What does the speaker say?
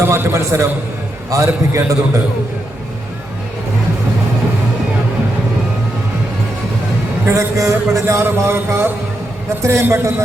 മാറ്റ മത്സരം ആരംഭിക്കേണ്ടതുണ്ട്. കിഴക്ക് പടിഞ്ഞാറ് ഭാഗക്കാർ എത്രയും പെട്ടെന്ന്.